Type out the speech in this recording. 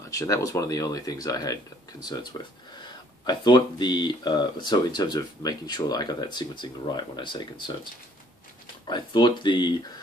And that was one of the only things I had concerns with. I thought so in terms of making sure that I got that sequencing right when I say concerns, I thought the